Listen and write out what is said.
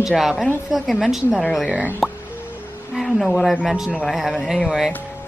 Job. I don't feel like I mentioned that earlier. I don't know what I've mentioned, what I haven't. Anyway.